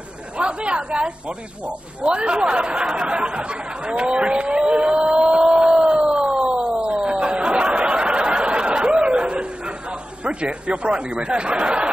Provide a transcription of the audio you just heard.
Help me out, guys. What is what? What is what? Oh. Bridget, you're frightening me.